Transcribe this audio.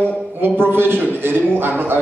Mu profession erimu.